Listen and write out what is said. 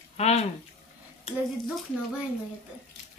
हा. लगेच दुखणं बाहेर येतं.